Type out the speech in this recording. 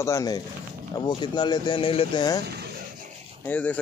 पता नहीं अब वो कितना लेते हैं नहीं लेते हैं। ये देख।